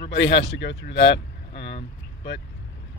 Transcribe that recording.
Everybody has to go through that, but